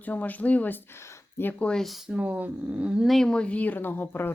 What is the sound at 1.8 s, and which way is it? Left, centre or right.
Speech, centre.